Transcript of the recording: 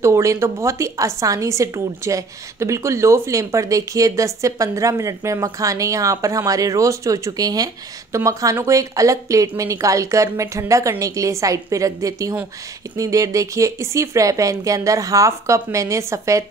तोड़ें तो बहुत ही आसानी से टूट जाए। तो बिल्कुल लो फ्लेम पर देखिए 10 से 15 मिनट में मखाने यहाँ पर हमारे रोस्ट हो चुके हैं। तो मखानों को एक अलग प्लेट में निकाल कर मैं ठंडा करने के लिए साइड पे रख देती हूँ। इतनी देर देखिए इसी फ्राई पैन के अंदर हाफ कप मैंने सफ़ेद